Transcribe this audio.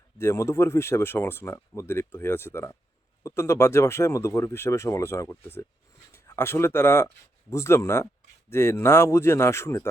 যে মধুপুর পীর সাহেবের সমালোচনার মধ্যে লিপ্ত হয়ে আছে। তারা অত্যন্ত বাজে ভাষায় মধুপুর পীর সাহেবের সমালোচনা করতেছে। আসলে তারা বুঝলাম না যে না বুঝে না শুনে।